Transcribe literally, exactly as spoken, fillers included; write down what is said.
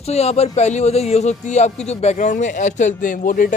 तो यहाँ पर पहली वजह ये हो सकती है आपकी जो बैकग्राउंड में ऐप चलते हैं वो डेटा।